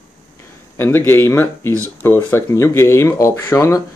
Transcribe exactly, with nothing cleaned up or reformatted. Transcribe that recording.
And the game is perfect. New game, option.